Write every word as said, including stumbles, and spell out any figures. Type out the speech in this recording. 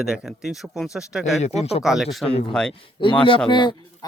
দেখেন তিনশো পঞ্চাশ টাকায় কত কালেকশন ভাই, মাশাআল্লাহ।